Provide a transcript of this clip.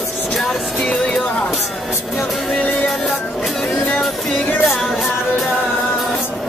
Try to steal your heart. Never really had luck, could never figure out how to love.